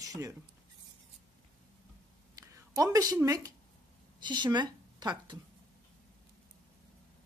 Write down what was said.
Düşünüyorum. 15 ilmek şişime taktım.